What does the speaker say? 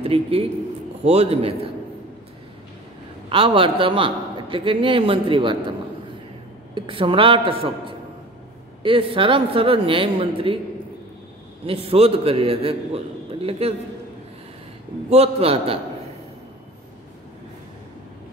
કી ખોજ મેં થા. આ વાર્તામાં, એટલે કે ન્યાયમંત્રી વાર્તામાં, એક સમ્રાટ અશોક છે, એ સારામાં સારો ન્યાયમંત્રીની શોધ કરી રહ્યા હતા, એટલે કે ગોતવા હતા.